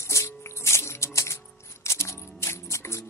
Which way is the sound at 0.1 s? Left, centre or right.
Left.